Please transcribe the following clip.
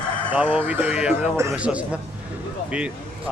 Daha o videoyu yayınlamadım esasında. Bir